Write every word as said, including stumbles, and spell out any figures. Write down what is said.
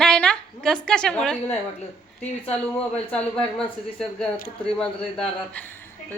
नाही ना? कस कशामुळे? नाही वाटलं. टीव्ही चालू, मोबाईल चालू, बाहेर माणसं दिसत, ग- कुत्री मांजरे दारात.